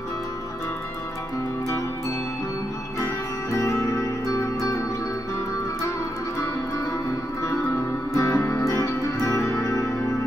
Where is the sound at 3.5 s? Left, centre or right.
Left.